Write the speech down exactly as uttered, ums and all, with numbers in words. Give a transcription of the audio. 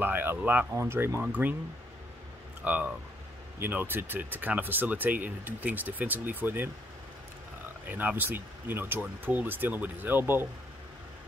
A lot on Draymond Green, uh, you know, to, to, to kind of facilitate and to do things defensively for them. Uh, and obviously, you know, Jordan Poole is dealing with his elbow.